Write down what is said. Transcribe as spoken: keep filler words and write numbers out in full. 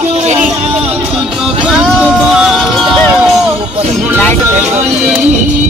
Light.